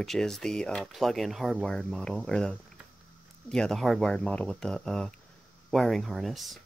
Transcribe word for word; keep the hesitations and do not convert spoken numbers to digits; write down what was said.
Which is the uh, plug-in hardwired model, or the, yeah, the hardwired model with the uh, wiring harness.